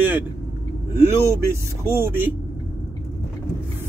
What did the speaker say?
Luby Scooby.